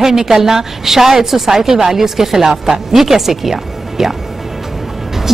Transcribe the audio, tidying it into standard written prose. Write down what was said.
निकलना शायद societal values के खिलाफ था। ये कैसे किया?